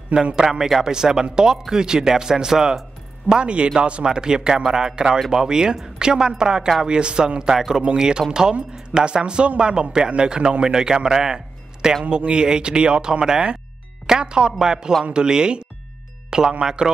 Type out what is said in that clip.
និង5 megapixel បន្ទាប់គឺជា depth sensor។ បើនិយាយដល់សមត្ថភាពកាមេរ៉ាក្រោយរបស់វាខ្ញុំបានប្រើការវាសឹងតែគ្រប់មុខងារធំៗដែល Samsung បានបំពាក់នៅក្នុងមេនុយកាមេរ៉ាទាំងមុខងារ HDR ធម្មតាការថតបែបប្លង់ទូលាយប្លង់ Macro។